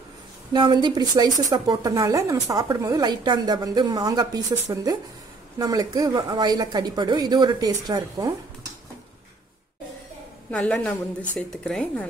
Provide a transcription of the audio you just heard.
நான் வந்து இப்படி ஸ்லைசஸாக போட்டனால நம்ம சாப்பிடும்போது லைட்டாக அந்த வந்து மாங்காய் பீசஸ் வந்து நம்மளுக்கு வாயில கடிப்படும். இது ஒரு டேஸ்ட்டாக இருக்கும். நல்லா நான் வந்து சேர்த்துக்கிறேன். நான்.